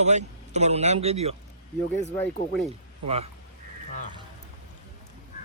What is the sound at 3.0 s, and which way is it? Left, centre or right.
Speech, centre.